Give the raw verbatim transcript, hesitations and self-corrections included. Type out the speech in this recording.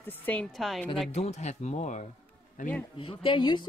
The same time. Like But they don't have more. I mean, Yeah. There you don't have more. Used